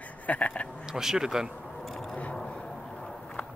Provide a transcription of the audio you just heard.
Well, shoot it then.